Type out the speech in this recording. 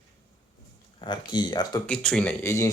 আর কি, আর তো কিচ্ছুই নাই এই জিনিস।